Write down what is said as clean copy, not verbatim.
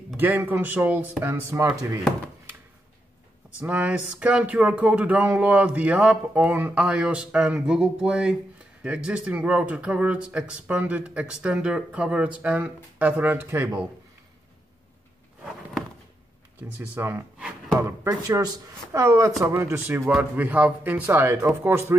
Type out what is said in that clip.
Game consoles and smart TV. That's nice. Scan QR code to download the app on iOS and Google Play. The existing router coverage, expanded extender coverage, and Ethernet cable. You can see some other pictures. And let's open it to see what we have inside. Of course, three.